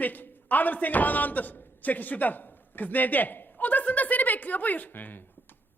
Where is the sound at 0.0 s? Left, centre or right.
Left.